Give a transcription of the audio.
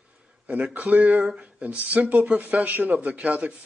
and a clear and simple profession of the Catholic